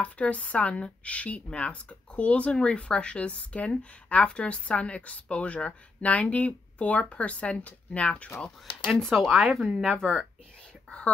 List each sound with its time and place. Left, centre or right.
0.0 s speech: left
8.9 s speech: centre